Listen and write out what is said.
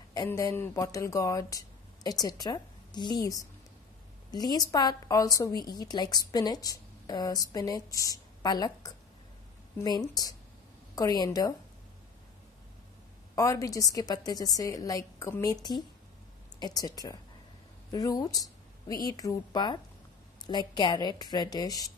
And then bottle gourd, etc. Leaves. Leaves part also we eat, like spinach, palak, mint, coriander, और भी जिसके पत्ते जैसे like methi, etc. Roots, we eat root part like carrot, radish,